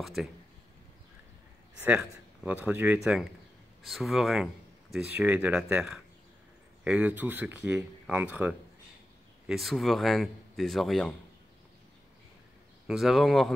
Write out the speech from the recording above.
Certes, votre Dieu est un, souverain des cieux et de la terre, et de tout ce qui est entre eux, et souverain des Orients. Nous avons.